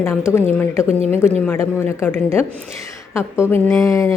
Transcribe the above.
രണ്ടാമത്തെ കുഞ്ഞിമ്മ ഉണ്ട് കേട്ടോ. കുഞ്ഞിമ്മയും കുഞ്ഞിമ്മയുടെ മോനൊക്കെ അവിടെ ഉണ്ട്. അപ്പോൾ പിന്നെ.